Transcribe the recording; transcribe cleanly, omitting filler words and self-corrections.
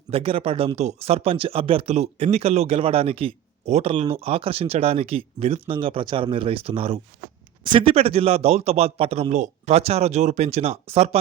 దగ్గర పడడంతో సర్పంచ్ అభ్యర్థులు ఎన్నికల్లో గెలవడానికి, ఓటర్లను ఆకర్షించడానికి వినూత్నంగా ప్రచారం నిర్వహిస్తున్నారు. సిద్దిపేట జిల్లా దౌలతాబాద్ పట్టణంలో ప్రచార జోరు పెంచిన సర్పంచ్.